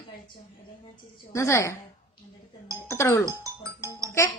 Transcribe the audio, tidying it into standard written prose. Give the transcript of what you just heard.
മനസ്സിലായോ? അത്രേ ഉള്ളൂ. ഓക്കെ.